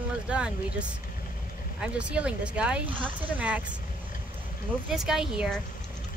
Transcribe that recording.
Almost done. I'm just healing this guy up to the max. Move this guy here.